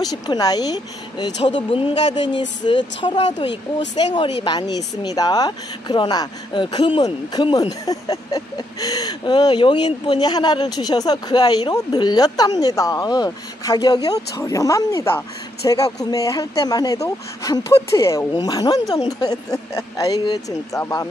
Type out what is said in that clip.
싶은 아이, 저도 문가드니스 철화도 있고 쌩얼이 많이 있습니다. 그러나 금은 용인분이 하나를 주셔서 그 아이로 늘렸답니다. 가격이요 저렴합니다. 제가 구매할 때만 해도 한 포트에 5만원 정도 했. 아이고 진짜.